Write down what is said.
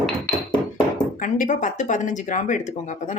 கண்டிப்பாக 10-15 கிராம்பு எடுத்துக்கோங்க. அப்போ தான்.